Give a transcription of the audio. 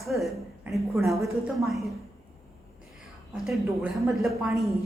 सासर आणि खुणावत होतं माहेर. आता डोळ्यामधलं पाणी.